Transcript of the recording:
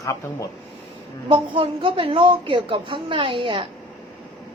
คับทั้งหมด บางคนก็เป็นโรคเกี่ยวกับข้างในอ่ะ